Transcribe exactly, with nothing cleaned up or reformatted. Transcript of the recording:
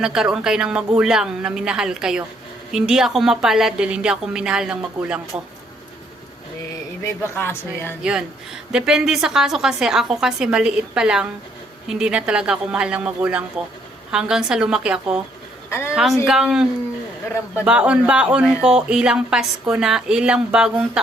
Nagkaroon kayo ng magulang na minahal kayo. Hindi ako mapalad dahil hindi ako minahal ng magulang ko. Eh, iba-iba kaso yan. Yun. Depende sa kaso kasi ako kasi maliit pa lang, hindi na talaga ako mahal ng magulang ko. Hanggang sa lumaki ako, Ano hanggang si Rampadora, iba baon-baon ko, ilang Pasko na, ilang bagong taon.